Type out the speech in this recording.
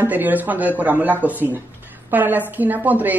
Anteriores cuando decoramos la cocina. Para la esquina pondré